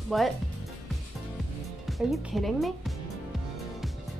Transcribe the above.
What? Are you kidding me?